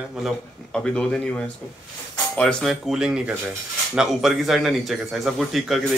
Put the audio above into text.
मतलब अभी 2 दिन ही हुए हैं इसको, और इसमें कूलिंग नहीं कर रहे हैं, ना ऊपर की साइड ना नीचे की साइड। सब कुछ ठीक करके।